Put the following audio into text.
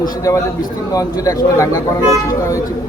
মুর্শিদাবাদের বিস্তীর্ণ অঞ্চলে একসময় দাঙ্গা করানোর চেষ্টা হয়েছিল।